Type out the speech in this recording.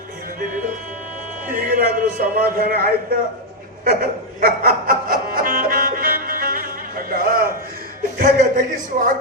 ಏನಂದೆ ನೀನು? ಈಗಲಾದ್ರೂ ಸಮಾಧಾನ ಆಯ್ತಾ ಅಣ್ಣ? ಧಗ ಧಗಿಸುವ.